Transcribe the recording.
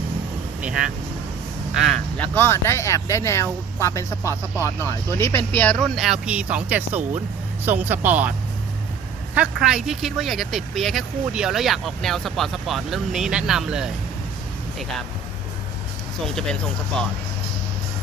นี่ฮะ แล้วก็ได้แอบได้แนวความเป็นสปอร์ตสปอร์ตหน่อย ตัวนี้เป็นเปียรุ่น LP 270ทรงสปอร์ต ถ้าใครที่คิดว่าอยากจะติดเปียแค่คู่เดียวแล้วอยากออกแนวสปอร์ตสปอร์ตรุ่นนี้แนะนำเลย นี่ครับ ทรงจะเป็นทรงสปอร์ต